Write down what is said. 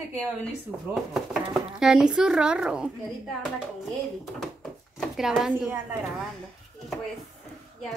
Que va a venir su rorro. Ya ni su rorro. Que ahorita anda con Eddie. Grabando. Sí, anda grabando. Y pues ya.